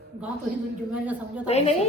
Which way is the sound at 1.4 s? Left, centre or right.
Centre.